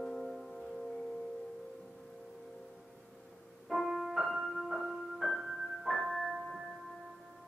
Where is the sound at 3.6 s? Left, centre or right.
Centre.